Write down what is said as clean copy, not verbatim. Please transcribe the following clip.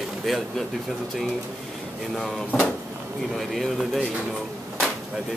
They're a good defensive team, and at the end of the day, like they.